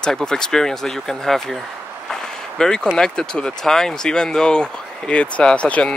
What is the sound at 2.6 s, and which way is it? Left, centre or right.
Speech, centre.